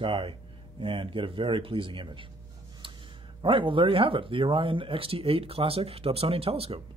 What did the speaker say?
Sky and get a very pleasing image. All right, well, there you have it, the Orion XT8 Classic Dobsonian telescope.